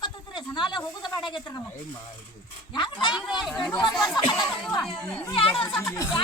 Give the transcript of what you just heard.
ಆಕತ್ತೈತ್ರಿ, ಜನಾಲೇ ಹೋಗುದ ಬೇಡ ಆಗೈತ್ರಿ ನಮಗ್. ಹೆಂಗ್ ಟೈಮ್ ರೀ? ಇನ್ನೂ ಒಂದ್ ವರ್ಷ ಆಕತ್ತೈತ್ರಿ ನೀವು. ಇನ್ನೂ 2 ವರ್ಷ ಆಕತ್ತೈತ್ರಿ.